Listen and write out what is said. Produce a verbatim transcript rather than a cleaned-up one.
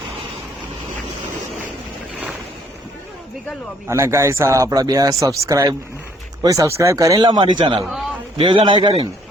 અને ગાઈસ, આ આપણા બે સબસ્ક્રાઇબ, કોઈ સબસ્ક્રાઇબ કરીને લા મારી ચેનલ, બે જણ આઈ કરીને.